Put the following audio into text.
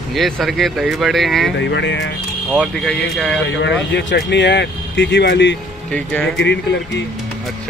ये सर के दही बड़े हैं। दही बड़े हैं। और दिखाइए क्या है दही बड़े, ये चटनी है तीखी वाली, ठीक है, ये ग्रीन कलर की। अच्छा।